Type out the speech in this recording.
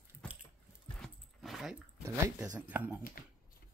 The light doesn't come on.